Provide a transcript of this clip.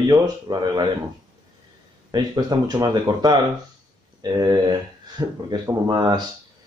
Lo arreglaremos. ¿Veis? Cuesta mucho más de cortar, porque es como más.